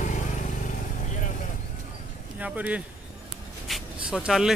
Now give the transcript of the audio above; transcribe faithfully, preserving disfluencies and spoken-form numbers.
यहाँ पर ये शौचालय।